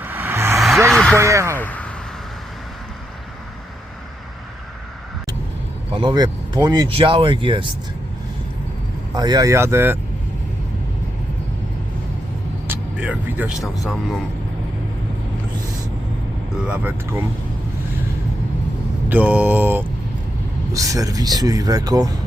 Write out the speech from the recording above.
Znowu pojechał. Panowie, poniedziałek jest, a ja jadę, jak widać tam za mną, z lawetką do serwisu Iveco.